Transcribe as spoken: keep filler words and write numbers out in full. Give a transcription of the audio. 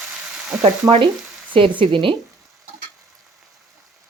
Cut ಮಾಡಿ ಸೇರಿಸಿದ್ದೀನಿ.